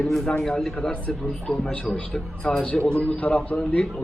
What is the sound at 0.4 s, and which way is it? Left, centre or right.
Speech, centre.